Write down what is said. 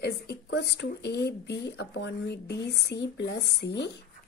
Is equals to AB upon में DC plus C।